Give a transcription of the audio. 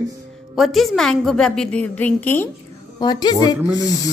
What is Mango Baby drinking? What is it?